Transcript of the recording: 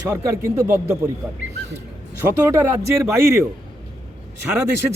সরকার কিন্তু বদ্ধপরিকর। 17টা রাজ্যের বাইরেও সারা দেশে।